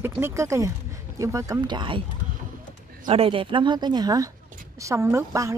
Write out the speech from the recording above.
Picnic á cả nhà, chứ không phải cắm trại. Ở đây đẹp lắm hết cả nhà hả? Sông nước bao.